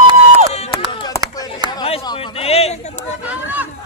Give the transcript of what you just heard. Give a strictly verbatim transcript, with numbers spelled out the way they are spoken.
Nice, pwede.